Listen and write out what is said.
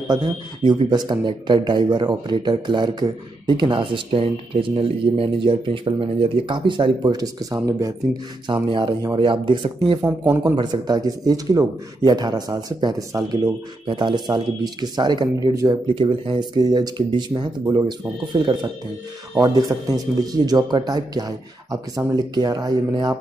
पद हैं, UP bus conductor, driver, operator, clerk, ठीक है ना, असिस्टेंट, रीजनल ये manager, principal manager, ये काफ़ी सारी पोस्ट इसके सामने बेहतरीन सामने आ रही हैं। और ये आप देख सकते हैं ये फॉर्म कौन कौन भर सकता है, किस एज के लोग, ये 18 साल से 35 साल के लोग, 45 साल के बीच के सारे कैंडिडेट जो एप्लीकेबल हैं इसके एज के बीच में हैं, तो वो लोग इस फॉर्म को फिल कर सकते हैं। और देख सकते हैं इसमें देखिए जॉब का टाइप क्या है, आपके सामने लिख के आ रहा है, ये मैंने आप।